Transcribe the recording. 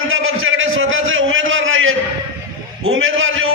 जनता पक्षाकडे स्वतःचे उमेदवार नाहीयेत. उमेदवार जे.